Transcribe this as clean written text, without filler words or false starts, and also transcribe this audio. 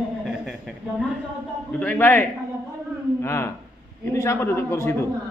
Duduk yang baik. Nah, itu siapa duduk kursi itu?